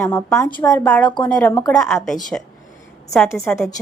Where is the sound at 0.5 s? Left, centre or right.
Centre.